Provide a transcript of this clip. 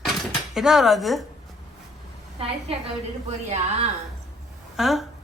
என்ன வராது? சாய்ஷாக்கா விட்டுட்டு போறியா? ஆ.